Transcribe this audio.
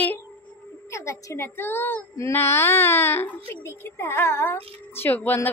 ঠকাচ্ছ না তো? না। দেখে দাও। চোখ বন্ধ।